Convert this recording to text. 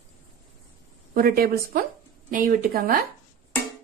1 table spoon நெய் விட்டுக்கோங்க.